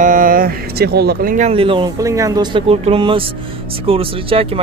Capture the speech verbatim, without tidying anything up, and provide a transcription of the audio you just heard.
Чехол lar qilingan, linoleum qilingan, do'stlar, ko'rib turibmiz. Скорость рычаг.